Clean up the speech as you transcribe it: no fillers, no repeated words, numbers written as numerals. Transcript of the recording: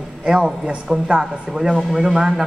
È ovvia, scontata se vogliamo come domanda,